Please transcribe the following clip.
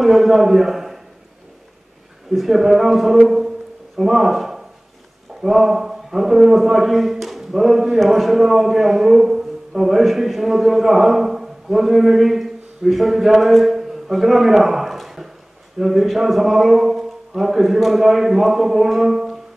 योगदान दिया है। इसके परिणाम स्वरूप समाज व अर्थव्यवस्था की बदलती आवश्यकताओं के अनुरूप और वैश्विक चुनौतियों का हल खोजने में भी विश्वविद्यालय अग्रणी रहा है। यह दीक्षांत समारोह आपके जीवन का एक महत्वपूर्ण।